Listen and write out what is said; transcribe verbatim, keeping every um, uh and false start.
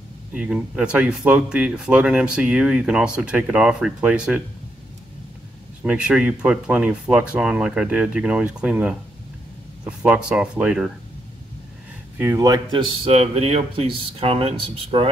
You can, that's how you float the float an M C U. You can also take it off, replace it. Just make sure you put plenty of flux on like I did. You can always clean the, the flux off later. If you like this, uh, video, please comment and subscribe.